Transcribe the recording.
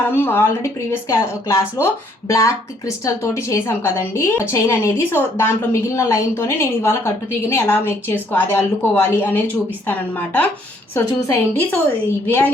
మనం already previous క్లాస్లో black crystal తోటి చేసాం కదండి చైన్ అనేది. సో దాంట్లో మిగిలిన లైన్ తోనే నేను ఇవాళ కట్టుతీగని ఎలా మేక్ చేసుకో అది అల్లుకోవాలి అనేది చూపిస్తానమాట. సో చూసేయండి. సో ఇవే అని.